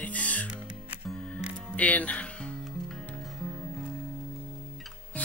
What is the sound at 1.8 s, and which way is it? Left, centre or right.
Speech, left.